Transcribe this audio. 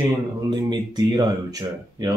Limitirajuće. Jel?